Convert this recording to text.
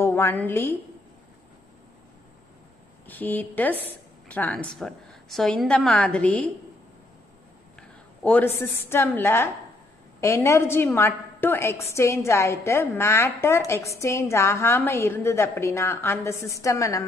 Only heat is transferred. So இந்த மாதிரி ஒரு சிஸ்டம்ல எனர்ஜி மட்டும் எக்ஸ்சேஞ்ச் ஆயிட்டு மேட்டர் எக்ஸ்சேஞ்ச் ஆகாம இருந்தது அப்படின்னா அந்த சிஸ்டமை நம்ம